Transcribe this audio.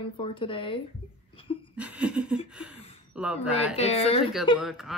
For today. Love that. Right it's such a good look.